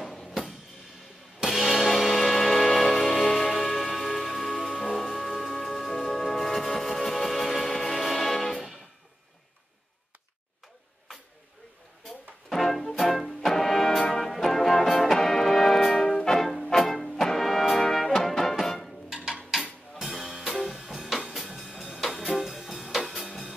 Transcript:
(no speech)